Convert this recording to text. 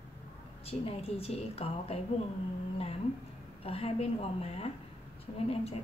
Chị này thì chị có cái vùng nám ở hai bên gò má, cho nên em sẽ